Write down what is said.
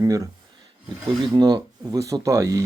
Відповідно, висота її.